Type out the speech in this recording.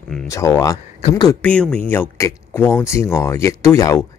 唔錯啊！咁佢錶面有極光之外，亦都有。